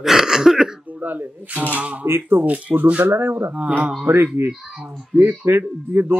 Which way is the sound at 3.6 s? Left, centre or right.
Right.